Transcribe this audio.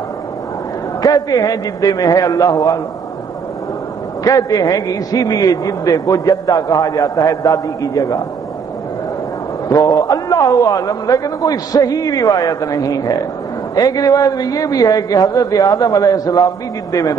कहते हैं जिद्दे में है, अल्लाह आलम। कहते हैं कि इसीलिए जिद्दे को जद्दा कहा जाता है, दादी की जगह। तो अल्लाह आलम, लेकिन कोई सही रिवायत नहीं है। एक रिवायत में ये भी है कि हजरत आदम अलैहिस्सलाम भी जिद्दे में।